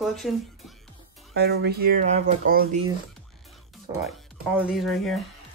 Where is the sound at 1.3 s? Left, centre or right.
Right.